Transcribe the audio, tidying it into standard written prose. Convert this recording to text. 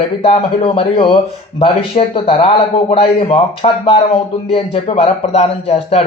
ప్రపితామహులు మరియు భవిష్యత్తు తరాలకు కూడా ఇది మోక్షద్వారం అవుతుంది అని చెప్పి వరప్రదానం చేస్తాడు.